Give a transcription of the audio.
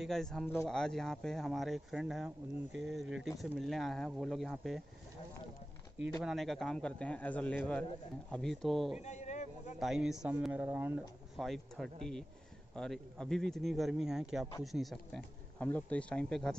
Guys, हम लोग आज यहाँ पे हमारे एक फ्रेंड हैं, उनके रिलेटिव से मिलने आए हैं। वो लोग यहाँ पे ईंट बनाने का काम करते हैं as a labour. अभी तो time is somewhere around 5:30 और अभी भी इतनी गर्मी है कि आप पूछ नहीं सकते। हम लोग तो इस टाइम पे घर।